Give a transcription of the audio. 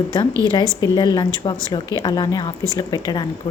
చూద్దాం. ఈ రైస్ పిల్లల లంచ్ బాక్స్లోకి అలానే ఆఫీస్లోకి పెట్టడానికి.